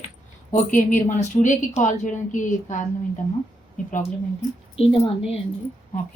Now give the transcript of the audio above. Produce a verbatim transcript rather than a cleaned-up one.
Okay, మీరు మన స్టూడియోకి కాల్ చేయడానికి కారణం ఏంటమ్మా? మీ ప్రాబ్లం ఏంటి? ఈయన మా అన్నయ్య అండి. ఓకే.